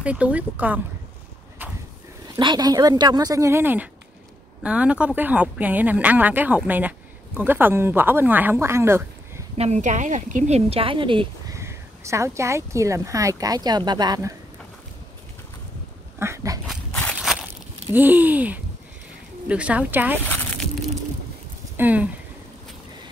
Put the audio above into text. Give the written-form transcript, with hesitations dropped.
Cái túi của con. Đây, đây, ở bên trong nó sẽ như thế này nè. Đó, nó có một cái hột như thế này, mình ăn là cái hột này nè. Còn cái phần vỏ bên ngoài không có ăn được. 5 trái rồi, kiếm thêm trái nó đi. 6 trái chia làm 2 cái cho ba ba nữa. À, đây. Yeah. Được 6 trái. Ừ.